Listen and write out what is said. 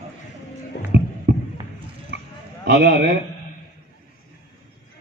Are, are.